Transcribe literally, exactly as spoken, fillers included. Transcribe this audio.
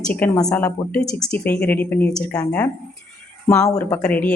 Chicken masala போட்டு sixty ஃபைவ்க்கு ready பண்ணி வச்சுருக்காங்க. மாவு ஒரு பக்கம் ரெடி.